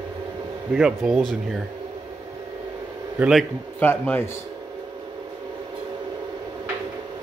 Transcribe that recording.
We got voles in here. They're like fat mice.